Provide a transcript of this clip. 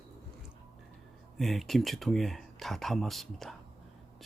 네, 김치통에 다 담았습니다.